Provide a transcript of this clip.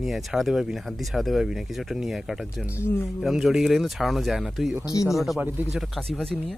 নিয়ে আয়, ছাড়াতে পারবি না, হাত দিয়ে ছাড়াতে পারবি না, কিছু একটা নিয়ে আয় কাটার জন্য। এরকম জড়িয়ে গেলে কিন্তু ছাড়ানো যায় না। তুই ওখানে কারো একটা বাড়ির দিকে কিছু একটা কাশি ফাঁসি নিয়ে।